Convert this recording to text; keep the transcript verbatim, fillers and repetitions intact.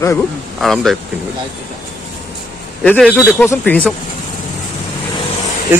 ন এইবোৰ আৰামদায়ক পিন্ধিবলৈ। এই যে এইযোৰ দেখুৱাচোন, পিন্ধি চাওক। এই।